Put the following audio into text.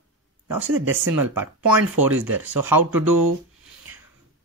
Now see the decimal part, 0.4 is there. So how to do?